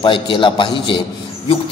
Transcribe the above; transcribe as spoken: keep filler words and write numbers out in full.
उपाय केला पाहिजे. युक्ती.